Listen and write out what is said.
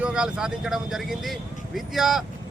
ఉద్యోగాలు సాధించడం జరిగింది. విద్యా